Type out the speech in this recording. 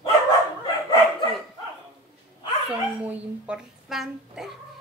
Porque son muy importantes.